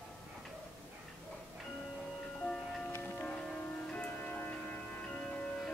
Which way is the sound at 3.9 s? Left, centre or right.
Left.